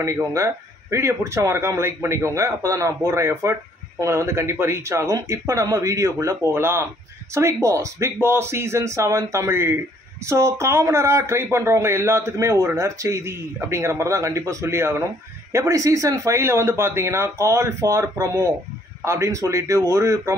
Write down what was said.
பண்ணிக்கோங்க. வீடியோ பிடிச்சா மறக்காமல் லைக் பண்ணிக்கோங்க. அப்போ தான் நான் போடுற எஃபர்ட் உங்களை வந்து கண்டிப்பாக ரீச் ஆகும். இப்போ நம்ம வீடியோக்குள்ளே போகலாம். So Bigg Boss season 7 Tamil. So காமனராக try பண்ணுறவங்க எல்லாத்துக்குமே ஒரு நற்செய்தி அப்படிங்கிற மாதிரி தான் கண்டிப்பாக சொல்லி ஆகணும். எப்படி சீசன் 5ல வந்து பார்த்தீங்கன்னா call for promo அப்படின்னு சொல்லிட்டு ஒரு ப்ரொமோ.